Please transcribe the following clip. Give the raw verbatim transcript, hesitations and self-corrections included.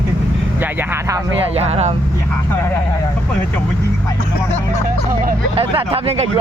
อย่าอย่าหาทำเนี่ยอย่าหาทำ อย่า เขาเปิดกระจกมายิงใส่ระวังโดน ไอสัตว์ทำยังกับ